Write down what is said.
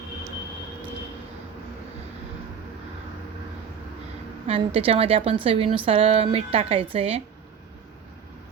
आणि त्याच्यामध्ये आपण चवीनुसार मीठ टाकायचं आहे.